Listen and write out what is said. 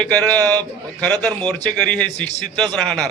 खरं तर मोर्चेकरी हे शिक्षितच राहणार.